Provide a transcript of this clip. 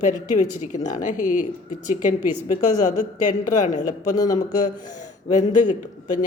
പുരട്ടി വെച്ചിരിക്കുന്നതാണ് ഈ chicken piece. Because അത് ടെൻഡറാണ്, എളുപ്പം നമുക്ക് വെന്ത് കിട്ടും. ഇപ്പം.